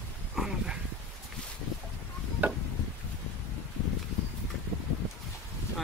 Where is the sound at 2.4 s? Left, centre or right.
Centre.